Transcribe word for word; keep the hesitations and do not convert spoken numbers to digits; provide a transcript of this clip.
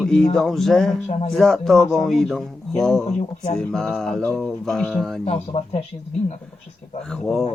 Idą, że za tobą idą chłopcy malowani. Ta osoba też jest winna tego wszystkiego. Ale Chłop.